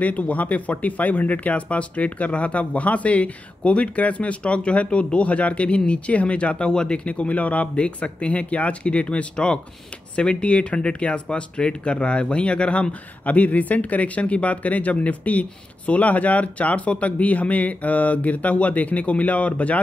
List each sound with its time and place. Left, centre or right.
0.0 s speech: left
13.2 s speech: left